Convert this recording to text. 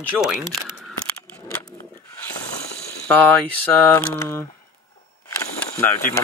Joined by some... No,